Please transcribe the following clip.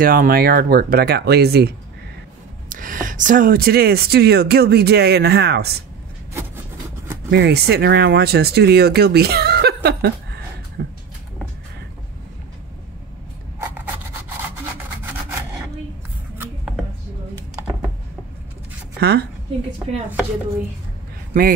Did all my yard work, but I got lazy. So today is Studio Ghibli Day in the house. Mary's sitting around watching Studio Ghibli. Huh? I think it's pronounced Ghibli. Mary